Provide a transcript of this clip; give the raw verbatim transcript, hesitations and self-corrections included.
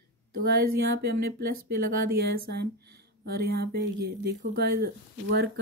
तो गाइस यहाँ पे हमने प्लस पे लगा दिया है साइन, और यहाँ पे ये देखो गाइस वर्क।